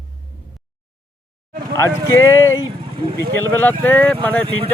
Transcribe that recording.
আজকে এই বিকেলবেলাতে মানে 3টা।